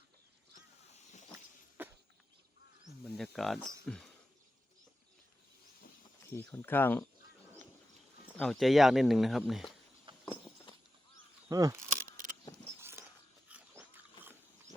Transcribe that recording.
บรรยากาศ ที่ค่อนข้าง เอาใจยากนิดหนึ่งนะครับนี่